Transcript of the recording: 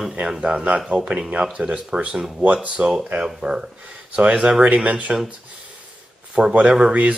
And not opening up to this person whatsoever. So as I already mentioned, for whatever reason,